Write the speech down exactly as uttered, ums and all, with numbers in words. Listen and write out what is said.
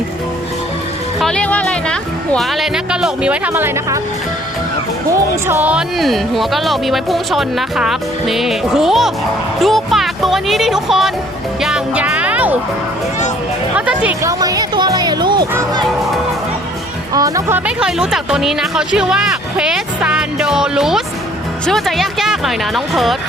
เขาเรียกว่าอะไรนะ หัวอะไรนะกะโหลกมีไว้ทำอะไรนะครับ พุ่งชน หัวกะโหลกมีไว้พุ่งชนนะครับ นี่โอ้โห ดูปากตัวนี้ดิทุกคน อย่างยาว เขาจะจิกเราไหมอะตัวอะไรอะลูก อ๋อ น้องเพิร์ดไม่เคยรู้จักตัวนี้นะ เขาชื่อว่าเควสซานโดลูส ชื่อจะยากๆหน่อยนะน้องเพิร์ด